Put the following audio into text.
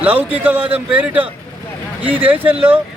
లౌకికవాదం పేరిట ఈ దేశంలో